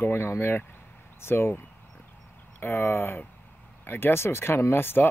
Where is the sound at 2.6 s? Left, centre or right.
Left.